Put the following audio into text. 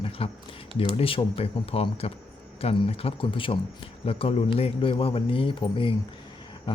นะครับ เดี๋ยวได้ชมไปพร้อมๆกับกันนะครับคุณผู้ชม แล้วก็ลุ้นเลขด้วยว่าวันนี้ผมเอง